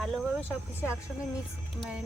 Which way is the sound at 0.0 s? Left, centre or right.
Centre.